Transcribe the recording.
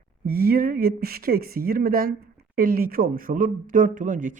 72 eksi 20'den 52 olmuş olur. 4 yıl önceki.